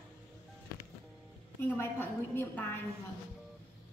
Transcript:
Ngei kamei phak ngui biam dai.